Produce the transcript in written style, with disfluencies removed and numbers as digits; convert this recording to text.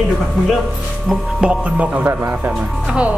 ดูก่อนมึงเริ่มมึงบอกก่อนบอก เอาแฟดมาแฟดมา โอ้โห